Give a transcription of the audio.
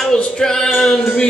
I was trying to be.